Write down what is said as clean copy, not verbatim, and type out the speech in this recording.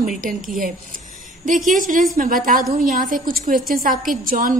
Milton की है। देखिए स्टूडेंट्स, मैं बता दूं यहाँ से कुछ क्वेश्चंस आपके जॉन